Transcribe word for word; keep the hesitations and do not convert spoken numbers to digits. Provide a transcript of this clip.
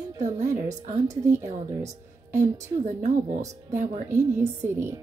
The letters unto the elders and to the nobles that were in his city.